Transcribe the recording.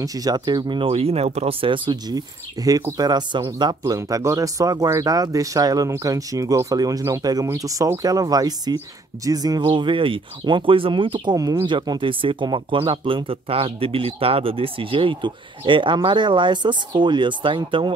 Já terminou aí, né, o processo de recuperação da planta. Agora é só aguardar, deixar ela num cantinho, igual eu falei, onde não pega muito sol, que ela vai se desenvolver aí. Uma coisa muito comum de acontecer quando a planta tá debilitada desse jeito é amarelar essas folhas, tá? Então